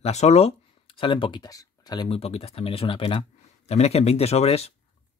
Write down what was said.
La solo salen poquitas. Salen muy poquitas, también es una pena. También es que en 20 sobres.